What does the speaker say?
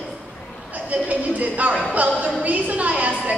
Okay, you did. All right. Well, the reason I asked that